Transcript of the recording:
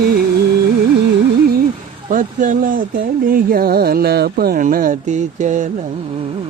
పచ్చల కడియాల పణతి Chalam.